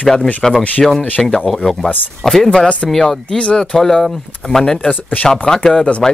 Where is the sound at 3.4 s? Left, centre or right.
Left.